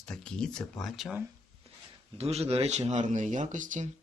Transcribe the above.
Такі, це патіо. Дуже, до речі, гарної якості.